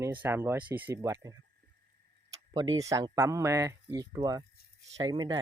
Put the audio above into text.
นี้ 340 วัตต์นะครับ พอดีสั่งปั๊มมาอีกตัวใช้ไม่ได้